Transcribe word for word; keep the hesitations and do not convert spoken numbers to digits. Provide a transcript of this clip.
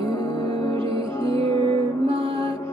You to hear my.